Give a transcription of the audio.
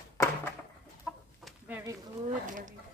Very good. Very